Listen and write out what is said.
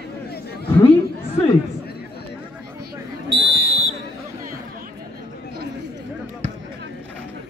3-6.